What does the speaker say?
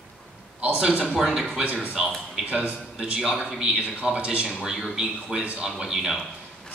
Also, it's important to quiz yourself because the Geography Bee is a competition where you're being quizzed on what you know.